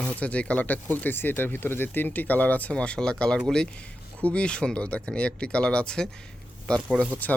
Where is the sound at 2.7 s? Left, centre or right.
Centre.